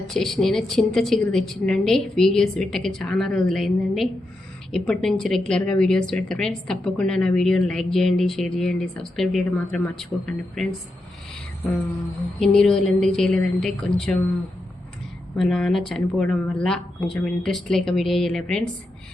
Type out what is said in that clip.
వచ్చేసి నేను చింత చిగురు తెచ్చిండండి. వీడియోస్ పెట్టక చాలా రోజులైందండి. ఇప్పటి నుంచి రెగ్యులర్గా వీడియోస్ పెడతా ఫ్రెండ్స్. తప్పకుండా నా వీడియోని లైక్ చేయండి, షేర్ చేయండి, సబ్స్క్రైబ్ చేయడం మాత్రం మర్చిపోకండి ఫ్రెండ్స్. ఎన్ని రోజులు ఎందుకు చేయలేదంటే కొంచెం మా నాన్న చనిపోవడం వల్ల కొంచెం ఇంట్రెస్ట్ లేక వీడియో చేయలేదు ఫ్రెండ్స్.